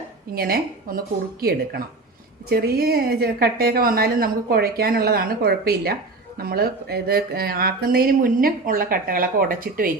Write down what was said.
ഇങ്ങനെ ഒന്ന് കുറുക്കിയെടുക്കണം. ചെറിയ കട്ടയൊക്കെ വന്നാലും നമുക്ക് കുഴയ്ക്കാനുള്ളതാണ്, കുഴപ്പമില്ല. നമ്മൾ ഇത് ആക്കുന്നതിന് മുന്നേ ഉള്ള കട്ടകളൊക്കെ ഉടച്ചിട്ട് വയ്ക്കുക.